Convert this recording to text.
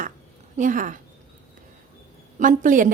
เนี่ยค่ะ มันเปลี่ยน